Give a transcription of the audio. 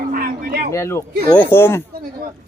แม่ลูก โอ้ โคม